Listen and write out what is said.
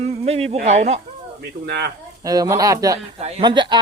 ไม่มีภูเขาเนาะ มีทุ่งนา เออ มันจะ